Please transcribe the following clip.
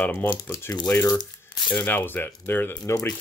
A month or two later, and then that was it. Nobody.